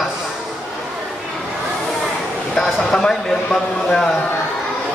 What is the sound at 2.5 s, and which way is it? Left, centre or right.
Speech, centre.